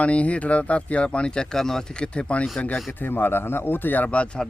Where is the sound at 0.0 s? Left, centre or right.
Left.